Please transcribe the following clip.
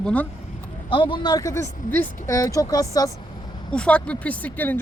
Bunun. Ama bunun arka disk çok hassas. Ufak bir pislik gelince.